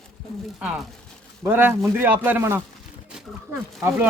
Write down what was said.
ആ, വേറെ മുന്തിരി ആപ്പിളാരും വേണോ? ആപ്പിൾ.